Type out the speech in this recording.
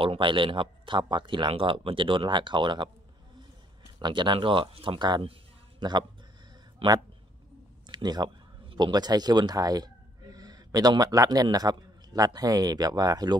ลงไปเลยนะครับ ถ้าปักทีหลังก็มันจะโดนรากเขาแล้วครับ หลังจากนั้นก็ทำการ นะครับ มัด นี่ครับ ผมก็ใช้เคเบิลไท ไม่ต้องรัดแน่นนะครับ รัดให้แบบว่าให้ลม